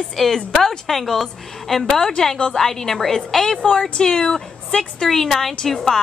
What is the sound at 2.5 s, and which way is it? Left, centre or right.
A woman's voice, centre.